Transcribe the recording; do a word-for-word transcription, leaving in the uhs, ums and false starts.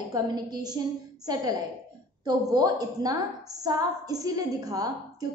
Communication satellite. तो वो इतना साफ इसीलिए दिखा क्योंकि।